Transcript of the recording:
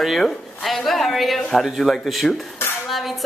Are you? I'm good. How are you? How did you like the shoot? I love it.